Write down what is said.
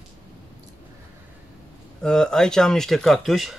Aici am niște cactuși.